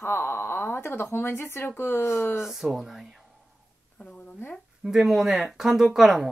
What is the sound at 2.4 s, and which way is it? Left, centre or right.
Speech, centre.